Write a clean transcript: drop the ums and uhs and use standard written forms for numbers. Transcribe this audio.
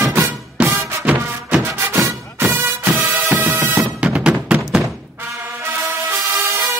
(no speech)